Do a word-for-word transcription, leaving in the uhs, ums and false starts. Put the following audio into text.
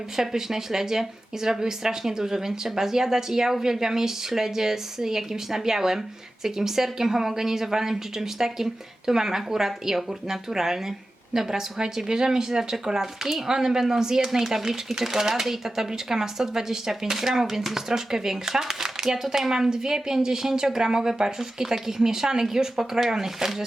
Przepyszne śledzie i zrobił strasznie dużo, więc trzeba zjadać. I ja uwielbiam jeść śledzie z jakimś nabiałem, z jakimś serkiem homogenizowanym czy czymś takim. Tu mam akurat jogurt naturalny. Dobra, słuchajcie, bierzemy się za czekoladki. One będą z jednej tabliczki czekolady i ta tabliczka ma sto dwadzieścia pięć gramów, więc jest troszkę większa. Ja tutaj mam dwie pięćdziesięciogramowe paczuszki takich mieszanek już pokrojonych, także